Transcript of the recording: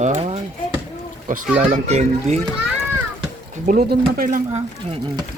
Ay, kasla lang candy. Buludan na pa lang ah.